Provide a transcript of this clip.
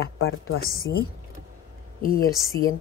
Las parto así y el